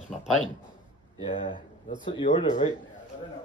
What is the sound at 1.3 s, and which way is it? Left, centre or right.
Speech, left.